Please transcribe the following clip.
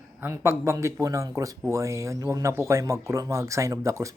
Ang pagbanggit po ng cross po ay huwag na po kayo mag sign of the cross.